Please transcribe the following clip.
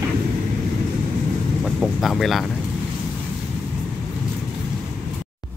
วัดปงตามเวลานะ